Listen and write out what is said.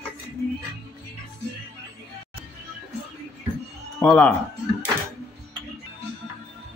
Olha lá.